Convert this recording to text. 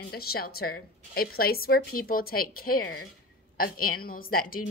And a shelter, a place where people take care of animals that do